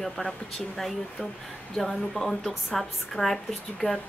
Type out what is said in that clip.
Para pecinta YouTube, jangan lupa untuk subscribe, terus juga.